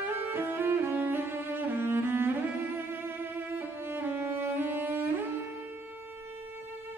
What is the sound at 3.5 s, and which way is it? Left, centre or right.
Music, right.